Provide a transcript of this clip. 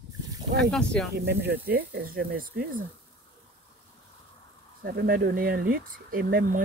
Ouais, attention. J'ai même jeté, je m'excuse. Ça peut me donner 1 litre et même moins.